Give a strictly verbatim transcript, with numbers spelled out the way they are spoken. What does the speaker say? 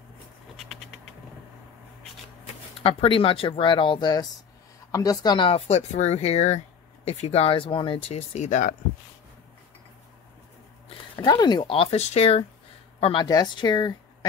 I pretty much have read all this. I'm just gonna flip through here if you guys wanted to see that. I got a new office chair, or my desk chair.